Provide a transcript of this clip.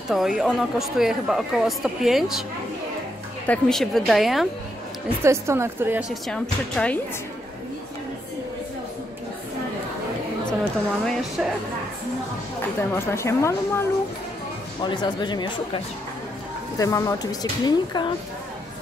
To i ono kosztuje chyba około 105. Tak mi się wydaje. Więc to jest to, na które ja się chciałam przyczaić. Co my tu mamy jeszcze? Tutaj można się malu malu. Oli zaraz będzie mnie szukać. Tutaj mamy oczywiście klinika.